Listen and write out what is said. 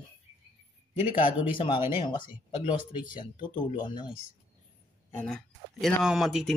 Delikado ulit sa makina yun kasi pag lost trace yan, tutulo ang langis. Yan na. Yan ang matitingnan.